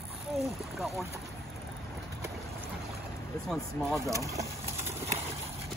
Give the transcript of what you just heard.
Oh, got one. This one's small though.